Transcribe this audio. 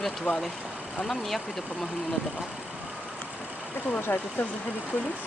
Рятували, а нам ніякої допомоги не надавали. Як ви вважаєте, це взагалі по-людськи?